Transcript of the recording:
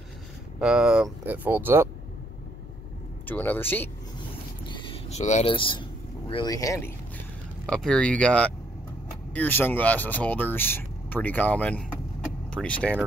It folds up to another seat. So that is really handy. Up here you got your sunglasses holders, pretty common, pretty standard.